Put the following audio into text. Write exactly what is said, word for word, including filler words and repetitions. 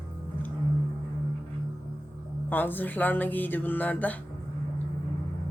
Zırhlarını giydi bunlar da.